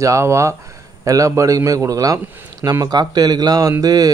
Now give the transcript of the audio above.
Java எல்லா பேர்டுக்குமே கொடுக்கலாம். நம்ம காக்டெயிலுக்கெலாம் வந்து.